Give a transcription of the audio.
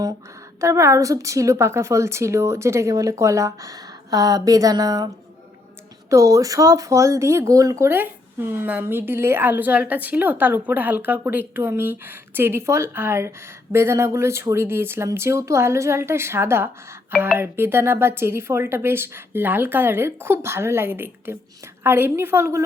তারপর আরও সব ছিল, পাকা ফল ছিল, যেটাকে বলে কলা, বেদানা। তো সব ফল দিয়ে গোল করে মিডিলে আলু চালটা ছিল, তার উপরে হালকা করে একটু আমি চেরি ফল আর বেদানাগুলো ছড়িয়ে দিয়েছিলাম। যেহেতু আলু চালটা সাদা আর বেদানা বা চেরি ফলটা বেশ লাল কালারের, খুব ভালো লাগে দেখতে। আর এমনি ফলগুলো।